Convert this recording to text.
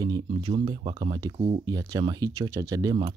Ni mjumbe wa kamati kuu ya chama hicho cha Chadema.